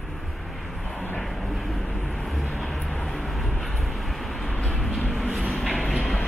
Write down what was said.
(no speech)